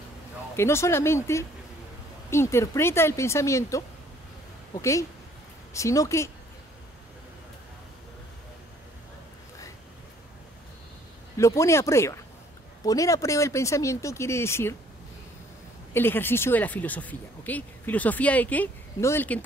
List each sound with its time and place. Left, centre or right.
0.6 s speech: centre
11.3 s speech: centre
15.9 s speech: centre